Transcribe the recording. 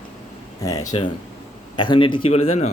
হ্যাঁ শুনুন, এখন এটি কী বলে জানো?